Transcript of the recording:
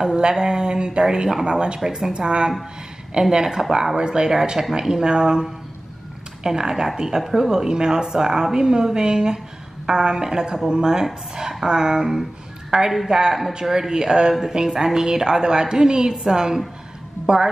11:30 on my lunch break sometime. And then a couple hours later, I checked my email and I got the approval email. So I'll be moving in a couple months. I already got majority of the things I need, although I do need some bar